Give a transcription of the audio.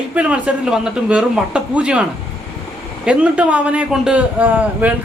IPL മത്സരത്തിൽ വന്നിട്ടും വെറും വട്ടപൂജ്യമാണ്. എന്നിട്ടും അവനെ കൊണ്ട് വേൾഡ്